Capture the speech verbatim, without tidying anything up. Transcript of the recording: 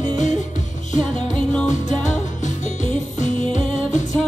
Yeah, there ain't no doubt. But if he ever